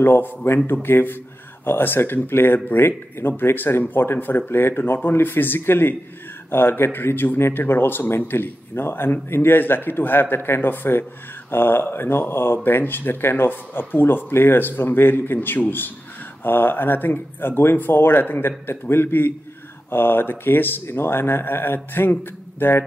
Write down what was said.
Of when to give a certain player break. Breaks are important for a player to not only physically get rejuvenated, but also mentally. And India is lucky to have that kind of a bench, that kind of a pool of players from where you can choose. And I think going forward, I think that that will be the case. And I think that.